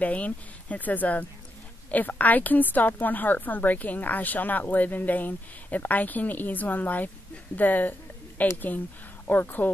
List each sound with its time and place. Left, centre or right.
0.0 s a woman's voice: left